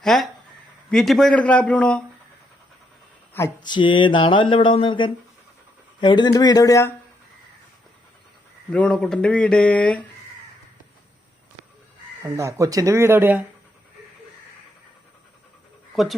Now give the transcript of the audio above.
വീട്ടിൽ പോയി കിടക്കടാ ബ്രൂണോ. അച്ഛേ, നാണമല്ല ഇവിടെ വന്ന് നിൽക്കാൻ. എവിടെ നിന്റെ വീട്? എവിടെയാ ബ്രൂണോ കുട്ടന്റെ വീട്? എന്താ കൊച്ചിന്റെ വീട് എവിടെയാ? കൊച്ചു.